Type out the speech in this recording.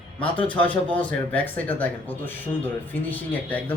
মাত্র 650। ব্যাক সাইডটা দেখেন কত সুন্দর ফিনিশিং, একটা একদম।